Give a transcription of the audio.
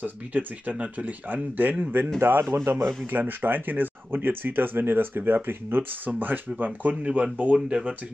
Das bietet sich dann natürlich an, denn wenn da drunter mal irgendwie ein kleines Steinchen ist und ihr zieht das, wenn ihr das gewerblich nutzt, zum Beispiel beim Kunden über den Boden, der wird sich